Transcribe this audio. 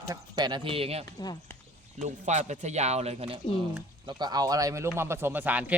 สัก8 นาทีอย่างเงี้ย ค่ะ ลุงฟาดไปซะยาวเลยคันนี้ย อืม แล้วก็เอาอะไรไม่รู้มาผสมผสานแค่